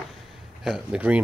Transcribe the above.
Out in the green.